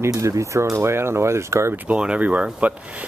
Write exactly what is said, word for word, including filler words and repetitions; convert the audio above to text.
Needed to be thrown away. I don't know why there's garbage blowing everywhere, but